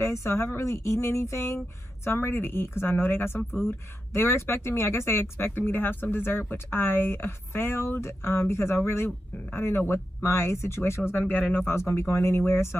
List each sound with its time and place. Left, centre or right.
0.0 s a woman's voice: left